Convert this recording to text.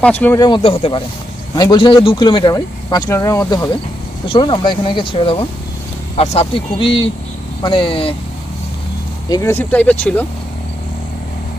5 কিলোমিটারের মধ্যে হতে পারে। আমি বলছি না যে 2 কিলোমিটার, মানে 5 কিলোমিটারের মধ্যে হবে। তো চলুন আমরা এখানে গিয়ে ছেড়ে দেবো। আর সাপটি খুবই মানে এগ্রেসিভ টাইপের ছিল।